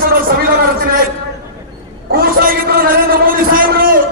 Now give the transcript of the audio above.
ಸಂವಿಧಾನ ರಚನೆ ಆಯ್ತು. ಕೂಸಾಗಿದ್ರು ನರೇಂದ್ರ ಮೋದಿ ಸಾಹೇಬರು.